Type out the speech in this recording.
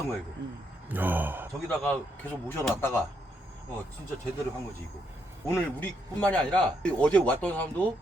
거야 이거. 야. 저기다가 계속 모셔놨다가 진짜 제대로 한 거지 이거. 오늘 우리뿐만이 아니라 어제 왔던 사람도.